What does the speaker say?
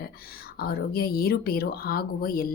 ಆರೋಗ್ಯ ಏರುಪೇರು ಆಗುವ.